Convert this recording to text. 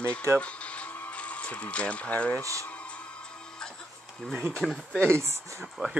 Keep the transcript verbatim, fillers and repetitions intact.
Makeup to be vampire-ish. You're making a face while you're